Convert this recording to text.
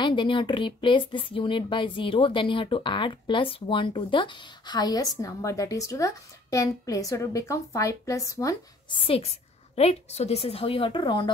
Then you have to replace this unit by 0. Then you have to add plus 1 to the highest number, that is to the 10th place. So it will become 5 plus 1, 6, right? So this is how you have to round off.